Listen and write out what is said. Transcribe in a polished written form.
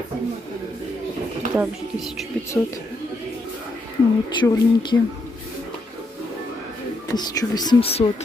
Также 1500. Вот черненькие. 1800.